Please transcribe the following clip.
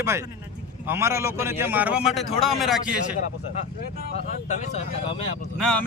ભાઈ, અમારા લોકોને ત્યાં મારવા માટે થોડા અમે રાખીએ છીએ. ના.